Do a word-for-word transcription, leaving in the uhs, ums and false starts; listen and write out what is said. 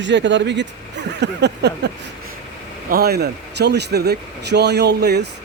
Kadar bir git. Aynen. Çalıştırdık. Şu an yoldayız.